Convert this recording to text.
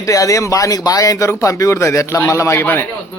అదేం బాగా నీకు బాగా అయినంత వరకు పంపించకూడదు అది ఎట్లా మళ్ళీ మాకు ఇబ్బంది.